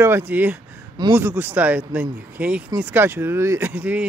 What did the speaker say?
И музыку ставить на них. Я их не скачиваю.